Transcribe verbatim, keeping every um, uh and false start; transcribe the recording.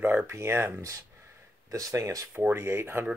R P Ms. This thing is forty-eight hundred.